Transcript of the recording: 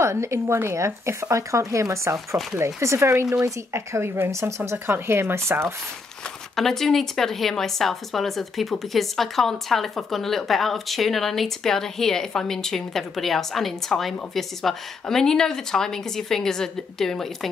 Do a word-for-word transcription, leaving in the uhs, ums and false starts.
One in one ear if I can't hear myself properly. If it's a very noisy, echoey room, sometimes I can't hear myself. And I do need to be able to hear myself as well as other people, because I can't tell if I've gone a little bit out of tune, and I need to be able to hear if I'm in tune with everybody else, and in time, obviously, as well. I mean, you know the timing because your fingers are doing what your fingers